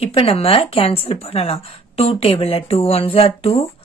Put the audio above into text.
இப்போ நம்ம கேன்சல் பண்ணலாம். 2 டேபிள்ல 2 1s are 2.